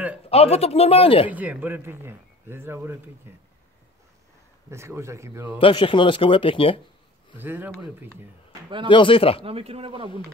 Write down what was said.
Ale potom normálně. Bude pěkně, bude pěkně. Zítra bude pěkně. Dneska už taky bylo. To je všechno, dneska bude pěkně. Zítra bude pěkně. Jo, zítra. Na mikinu nebo na bundu?